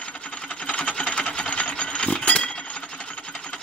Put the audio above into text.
(no speech)